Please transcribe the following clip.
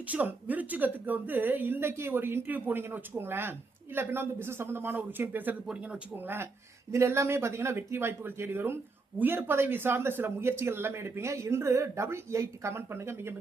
விருச்சிகத்துக்கு வந்து இன்னைக்கு ஒரு இன்டர்வியூ போனீங்கன்னு வச்சுக்கோங்களேன், இல்லை அப்படின்னா வந்து பிசினஸ் சம்பந்தமான ஒரு விஷயம் பேசுறது போனீங்கன்னு வச்சுக்கோங்களேன், இதுல எல்லாமே பார்த்தீங்கன்னா வெற்றி வாய்ப்புகள் தேடி வரும். உயர் பதவி சார்ந்த சில முயற்சிகள் எல்லாமே எடுப்பீங்க. என்று 88 கமெண்ட் பண்ணுங்க. மிக மிக.